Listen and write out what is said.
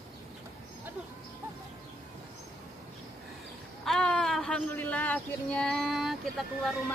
Aduh. Alhamdulillah akhirnya kita keluar rumah.